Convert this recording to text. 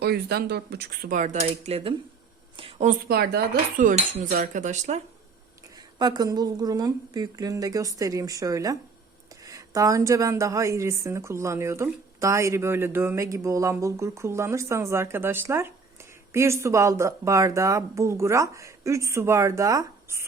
O yüzden 4,5 su bardağı ekledim. 10 su bardağı da su ölçümüz arkadaşlar. Bakın bulgurumun büyüklüğünü de göstereyim şöyle. Daha önce ben daha irisini kullanıyordum. Daha iri böyle dövme gibi olan bulgur kullanırsanız arkadaşlar, 1 su bardağı bulgura 3 su bardağı su.